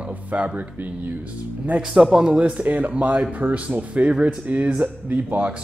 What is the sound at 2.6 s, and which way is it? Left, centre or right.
Speech, right.